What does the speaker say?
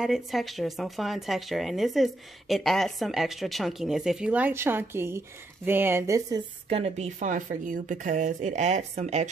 Added texture, some fun texture, and this is, it adds some extra chunkiness. If you like chunky, then this is gonna be fun for you because it adds some